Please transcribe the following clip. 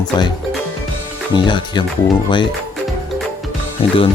ไฟ มีหญ้าเทียมปูไว้ ให้เดิน